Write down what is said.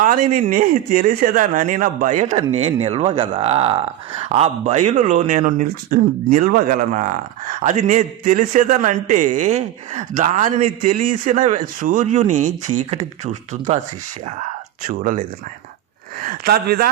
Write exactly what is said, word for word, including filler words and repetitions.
దానిని నే తెలిసేదనని నా బయట నే నిల్వగదా? ఆ బయలులో నేను నిల్ నిల్వగలనా? అది నే తెలిసేదనంటే దానిని తెలిసిన సూర్యుని చీకటి చూస్తుందా శిష్య? చూడలేదు నాయన. తద్విధ.